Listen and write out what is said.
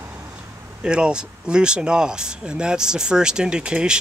It'll loosen off, and that's the first indication.